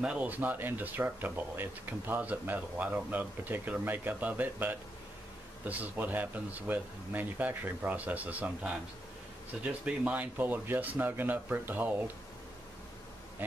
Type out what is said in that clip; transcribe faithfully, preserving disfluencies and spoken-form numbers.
Metal is not indestructible. It's composite metal. I don't know the particular makeup of it, but this is what happens with manufacturing processes sometimes. So just be mindful of just snug enough for it to hold.